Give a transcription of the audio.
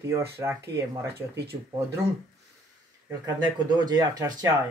Još rakije, morat ću otići u podrum. Jer kad neko dođe, ja čašćajem.